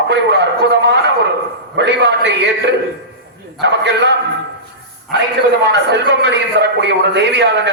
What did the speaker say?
அப்படி ஒரு அற்புதமான ஒரு வழிபாட்டை ஏற்று நமக்கெல்லாம் அனைத்து விதமான செல்வங்களையும் தரக்கூடிய ஒரு தேவியாக.